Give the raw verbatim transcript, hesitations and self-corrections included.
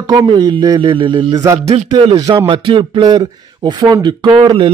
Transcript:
Comme les, les, les, les adultes, les gens matures pleurent au fond du corps, les